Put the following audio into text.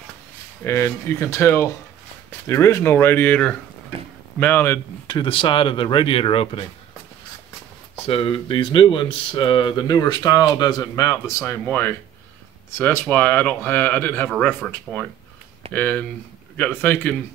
And you can tell the original radiator mounted to the side of the radiator opening. So these new ones, the newer style doesn't mount the same way. So that's why I didn't have a reference point. And got to thinking,